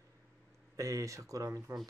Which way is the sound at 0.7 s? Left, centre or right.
Right.